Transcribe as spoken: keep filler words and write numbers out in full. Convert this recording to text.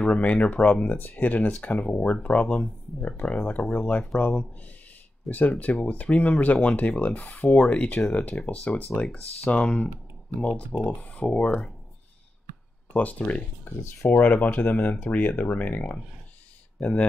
Remainder problem that's hidden as kind of a word problem, or like a real life problem. We set up a table with three members at one table and four at each of the other tables. So it's like some multiple of four plus three, because it's four at a bunch of them and then three at the remaining one. And then